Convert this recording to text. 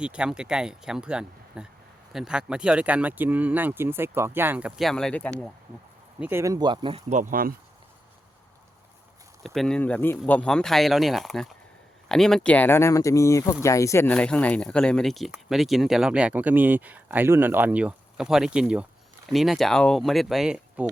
ที่แคมป์ใกล้ๆแคมป์เพื่อนนะเพื่อนพักมาเที่ยวด้วยกันมากินนั่งกินไส้กรอกย่างกับแก้มอะไรด้วยกันนี่แหละนะนี่ก็จะเป็นบวบนะบวบหอม จะเป็นแบบนี้บวบหอมไทยเราเนี่ยแหละนะ อันนี้มันแก่แล้วนะมันจะมีพวกใยเส้นอะไรข้างในเนี่ยก็เลยไม่ได้กินตั้งแต่รอบแรกมันก็มีไอรุ่นอ่อนๆอยู่ ก็พอได้กินอยู่ อันนี้น่าจะเอาเมล็ดไว้ปลูก